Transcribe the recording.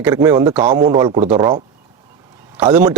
ஏக்கருக்குமே வந்து compound wall கொடுத்துட்றோம். அது மட்டும்.